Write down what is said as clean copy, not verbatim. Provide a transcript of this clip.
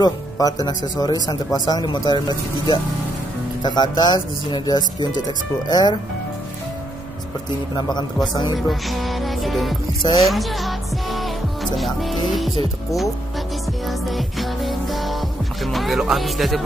Bro, part dan aksesoris yang terpasang di motor NMAX V3. Kita ke atas, di sini ada spion ZX-10R. Seperti ini penampakan terpasangnya bro. Sudah include sen, sen aktif, bisa ditekuk. Makin mau belok habis dah bro.